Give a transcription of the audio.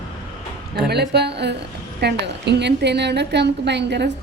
നമ്മളിപ്പോൾ കണ്ടോ, ഇങ്ങനത്തേനോടൊക്കെ നമുക്ക് ഭയങ്കര.